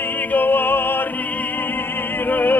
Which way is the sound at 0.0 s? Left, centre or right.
Left.